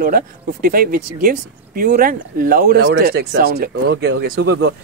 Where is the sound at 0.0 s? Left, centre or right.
Right.